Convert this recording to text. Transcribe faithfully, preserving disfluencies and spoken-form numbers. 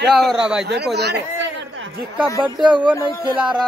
क्या हो रहा भाई, देखो देखो, जिसका बर्थडे वो नहीं खिला रहा।